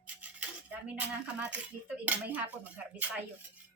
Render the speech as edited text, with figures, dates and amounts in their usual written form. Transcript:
Dami na nga ang kamatis dito. Eh, may hapon, mag-harvest tayo.